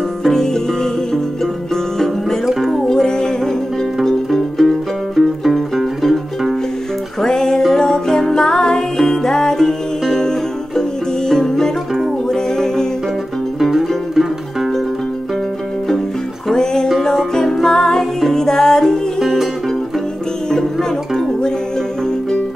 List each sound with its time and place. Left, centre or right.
2.9 s music: centre
7.2 s music: centre
13.7 s music: centre
16.5 s music: centre
19.1 s music: centre